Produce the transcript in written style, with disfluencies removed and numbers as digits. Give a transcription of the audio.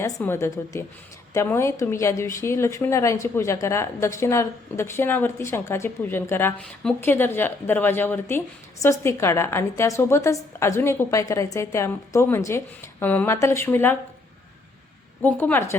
मदत होते. त्यामुळे तुम्ही या दिवशी लक्ष्मीनारायणची पूजा करा, दक्षिणावरती शंखाचे पूजन करा, मुख्य दरवाजावरती स्वस्तिक काढा. आणि त्यासोबतच अजून एक उपाय करायचा आहे, तो म्हणजे माता लक्ष्मीला कुंकुमार्चन.